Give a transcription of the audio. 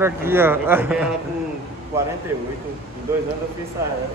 Aqui, ó. Eu peguei ela com 48, em 2 anos eu fiz essa.